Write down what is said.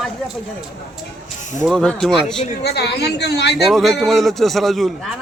বড় ভেটকি মাছ, বড় ভেটকি মাছ হচ্ছে সারাজুল।